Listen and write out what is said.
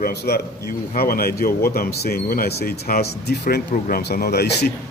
So that you have an idea of what I'm saying when I say it has different programs and all that. You see,